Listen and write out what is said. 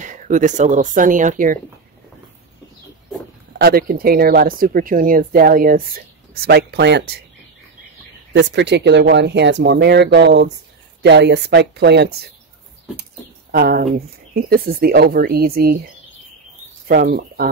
Ooh, this is a little sunny out here. Other container, a lot of supertunias, dahlias, spike plant. This particular one has more marigolds, dahlia spike plant. I think this is the Over Easy from